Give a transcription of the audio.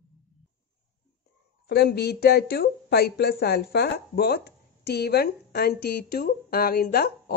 From beta to pi plus alpha, both T1 and T2 are in the